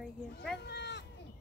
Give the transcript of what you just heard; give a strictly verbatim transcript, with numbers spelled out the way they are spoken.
Right here. Riley.